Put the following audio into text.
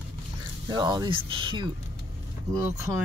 Look at all these cute little coins.